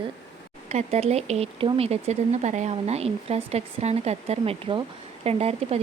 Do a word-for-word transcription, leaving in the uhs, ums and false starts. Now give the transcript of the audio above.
ഖത്തറിലെ ഏറ്റവും മികച്ചതെന്ന് പറയാവുന്ന ഇൻഫ്രാസ്ട്രക്ചറാണ് ഖത്തർ മെട്രോ. രണ്ടായിരത്തി പതി.